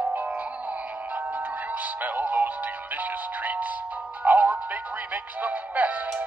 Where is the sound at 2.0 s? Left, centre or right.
Right.